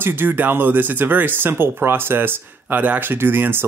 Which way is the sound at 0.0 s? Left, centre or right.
Right.